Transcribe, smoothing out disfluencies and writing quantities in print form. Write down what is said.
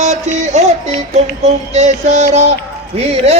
ओटी कुमकुम केशरा हिरे.